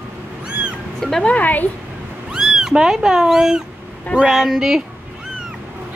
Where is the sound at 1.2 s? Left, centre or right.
Left.